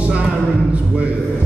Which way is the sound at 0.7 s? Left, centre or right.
Right.